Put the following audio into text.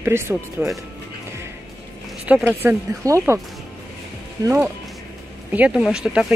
присутствует. Стопроцентный хлопок, но я думаю, что так и